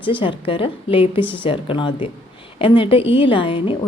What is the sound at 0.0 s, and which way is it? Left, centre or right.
A woman's voice, left.